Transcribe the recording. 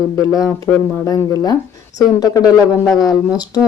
ದುಡ್ಡೆಲ್ಲ ಪೋಲ್ ಮಾಡಂಗಿಲ್ಲ. ಸೊ ಇಂಥ ಕಡೆ ಎಲ್ಲ ಬಂದಾಗ ಆಲ್ಮೋಸ್ಟ್.